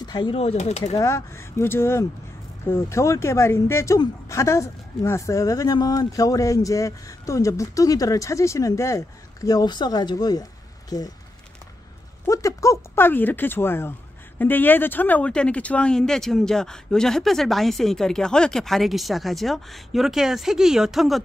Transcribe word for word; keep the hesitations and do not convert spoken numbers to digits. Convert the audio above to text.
다 이루어져서 제가 요즘 그 겨울 개발인데 좀 받아놨어요. 왜 그러냐면 겨울에 이제 또 이제 묵둥이들을 찾으시는데 그게 없어가지고 이렇게 꽃, 꽃밥이 이렇게 좋아요. 근데 얘도 처음에 올 때는 이렇게 주황인데 지금 이제 요즘 햇볕을 많이 쐬니까 이렇게 허옇게 바래기 시작하죠. 이렇게 색이 옅은 것.